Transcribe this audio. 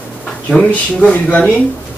경신금일간이